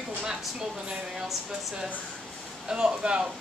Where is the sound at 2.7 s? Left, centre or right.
Centre.